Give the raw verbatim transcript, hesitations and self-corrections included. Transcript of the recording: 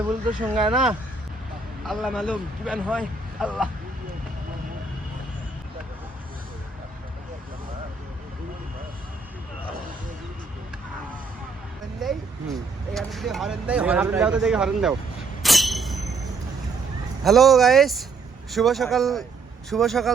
বলতে সঙ্গে না, আল্লাহ মালুম কিবান হয় আল্লাহ। হরেন দাও তো দেখি, হরেন দাও। হ্যালো গাইস, শুভ সকাল, শুভ সকাল।